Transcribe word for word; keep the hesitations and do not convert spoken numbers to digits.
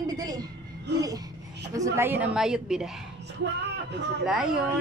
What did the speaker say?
Dali. Dali. Atong sudlayon ang mayot bida. Atong sudlayon.